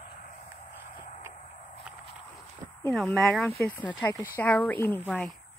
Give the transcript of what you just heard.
You know, matter, I'm fixing to take a shower anyway.